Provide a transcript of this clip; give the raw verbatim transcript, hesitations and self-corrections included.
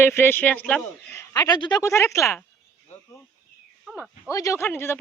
Fresh হয়ে আসলাম। আর একটা জুতা কোথায় রাখলা? ওই যে ওখানে জুতা।